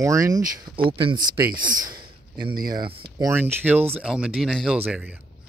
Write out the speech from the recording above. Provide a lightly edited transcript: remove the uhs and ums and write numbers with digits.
Orange open space in the Orange Hills, El Modena Hills area.